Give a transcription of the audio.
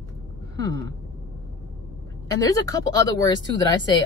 And there's a couple other words too that I say.